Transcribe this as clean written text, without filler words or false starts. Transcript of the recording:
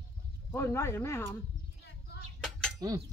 ก้นไว้แม่หอม